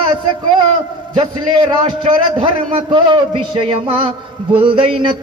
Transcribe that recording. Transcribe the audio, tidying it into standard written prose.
को जसले राष्ट्र र धर्मको विषयमा बोल्दैन।